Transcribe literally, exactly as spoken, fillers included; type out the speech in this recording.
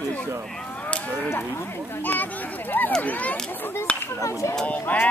Is um, Larry leaving? Abby, did you this is